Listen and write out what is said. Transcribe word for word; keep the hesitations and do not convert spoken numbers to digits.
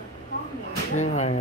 Nhưng mà.